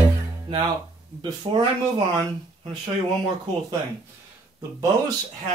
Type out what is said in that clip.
Now, before I move on, I'm going to show you one more cool thing. The Bose